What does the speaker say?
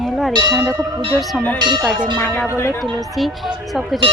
এলো। আর এখানে দেখো পুজোর সামগ্রী পাওয়া যায়, মালা বলো, তুলসী, সব কিছু।